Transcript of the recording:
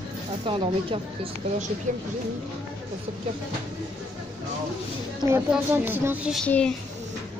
Attends, dans mes cartes, c'est pas dans Shopium que j'ai mis. Dans cette carte. Il n'y a pas besoin de s'identifier.